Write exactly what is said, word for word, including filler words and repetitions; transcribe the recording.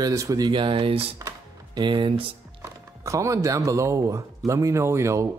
This with you guys, and comment down below. Let me know, you know,